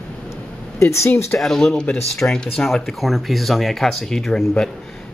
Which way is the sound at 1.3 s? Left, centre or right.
Centre.